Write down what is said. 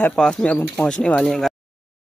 है पास में, अब हम पहुंचने वाले हैं।